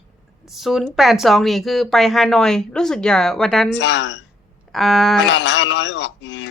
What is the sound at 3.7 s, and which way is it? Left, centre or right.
Speech, left.